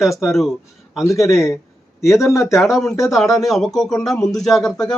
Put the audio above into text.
చేస్తారు. అందుకనే ఏదన్నా తేడా ఉంటే తేడాని అవ్వకోకుండా ముందు జాగ్రత్తగా.